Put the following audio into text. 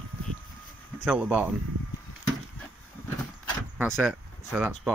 Tilt the bottom. That's it. So that's